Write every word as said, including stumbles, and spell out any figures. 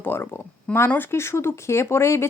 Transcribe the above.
পর্ব। মানুষ কি শুধু খেয়ে পরেই?